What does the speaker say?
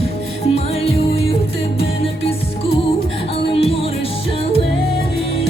Малюю тебе на піску, але море шалене.